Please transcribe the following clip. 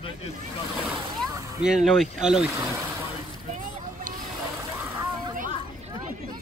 Bien, lo viste, lo viste.